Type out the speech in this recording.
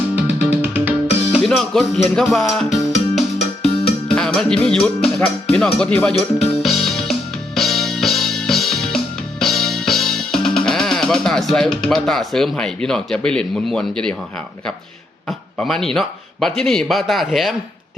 พี่น้องกดเห็นคำว่า มันจะมีหยุดนะครับ พี่น้องกดที่ว่าหยุด บาตาใส่บาตาเสริมให้พี่น้องจะไปเล่นมวนๆจะได้ห่าวๆนะครับอ่ะประมาณนี้เนาะบัดที่นี่บาตาแถม